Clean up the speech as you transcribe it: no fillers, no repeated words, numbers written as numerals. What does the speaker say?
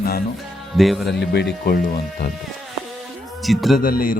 ನಾನು ದೇವರಲ್ಲಿ ಬೇಡಿಕೊಳ್ಳುವಂಥದ್ದು. ಚಿತ್ರದಲ್ಲಿ.